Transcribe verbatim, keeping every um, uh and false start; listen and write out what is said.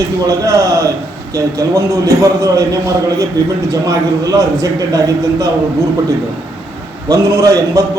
ಒಳಗೆ ಕೆಲವೊಂದು ಲೇಬರ್ದು N M ಆರ್ಗಳಿಗೆ payment ಜಮಾ ಆಗಿರೋದಿಲ್ಲ, ರಿಜೆಕ್ಟೆಡ್ ಆಗೈತೆ ಅಂತ ಅವರು ದೂರು ಕೊಟ್ಟಿದ್ದರು. ಒಂದು ನೂರ ಎಂಬತ್ತು.